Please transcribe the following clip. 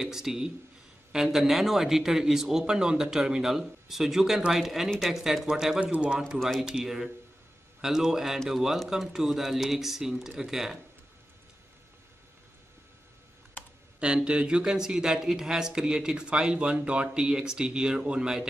And the nano editor is opened on the terminal. So you can write any text that whatever you want to write here. Hello and welcome to the Linuxant again. And you can see that it has created file1.txt here on my